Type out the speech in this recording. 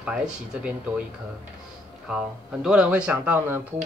白棋这边多一颗。好，很多人会想到呢，扑。